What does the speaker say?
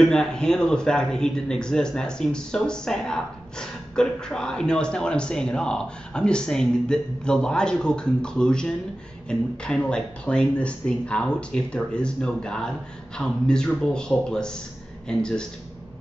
Not handle the fact that he didn't exist, and that seems so sad. I'm gonna cry. No, it's not what I'm saying at all. I'm just saying that the logical conclusion and kind of like playing this thing out, if there is no God, how miserable, hopeless, and just